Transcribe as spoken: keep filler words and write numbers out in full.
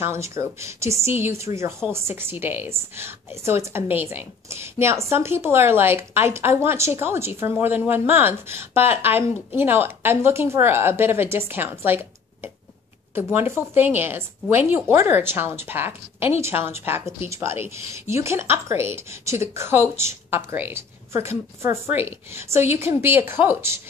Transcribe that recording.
Challenge group to see you through your whole sixty days. So it's amazing. Now, some people are like, I, I want Shakeology for more than one month, but I'm, you know, I'm looking for a bit of a discount. Like, the wonderful thing is when you order a challenge pack, any challenge pack with Beachbody, you can upgrade to the coach upgrade for, for free. So you can be a coach.